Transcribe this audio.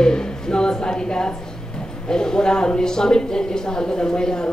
नगरपालिका हैन वडाहरूले समेत चाहिँ त्यस्ता खालको महिलाहरू।